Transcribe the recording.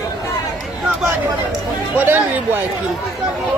But dem do di bwoy kill.